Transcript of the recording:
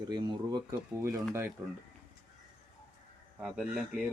ചെറിയ മുറിവൊക്കെ പൂവിലുണ്ടായിട്ടുണ്ട്. അതെല്ലാം ക്ലിയർ.